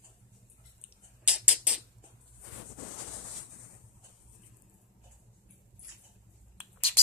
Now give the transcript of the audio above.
(no speech)